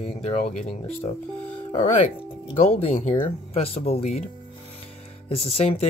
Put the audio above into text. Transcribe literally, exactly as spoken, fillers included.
They're all getting their stuff. All right, Goldeen here, festival lead. It's the same thing.